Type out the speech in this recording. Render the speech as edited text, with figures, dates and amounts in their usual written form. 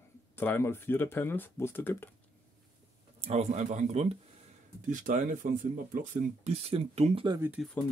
3x4er Panels, wo es da gibt. Aus einem einfachen Grund. Die Steine von Simba Block sind ein bisschen dunkler wie die von